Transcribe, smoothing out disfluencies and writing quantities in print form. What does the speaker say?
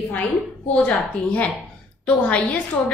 Define हो जाती हैं। तो हाईएस्ट ऑर्डर।